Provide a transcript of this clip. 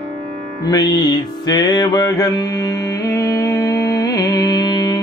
மெய் சேவகன்.